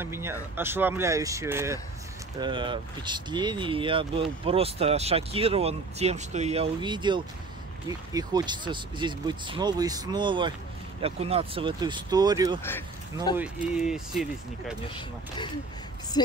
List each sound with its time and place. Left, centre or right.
0.0 s speech: centre
12.6 s speech: centre
13.4 s speech: centre
15.0 s speech: centre